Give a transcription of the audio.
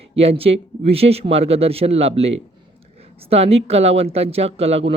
यांचे विशेष मार्गदर्शन लाभले. स्थानिक कलावंतांच्या कलागुणांना.